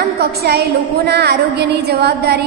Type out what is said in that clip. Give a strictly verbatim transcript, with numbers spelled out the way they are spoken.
કક્ષાએ લોકોના આરોગ્યની જવાબદારી.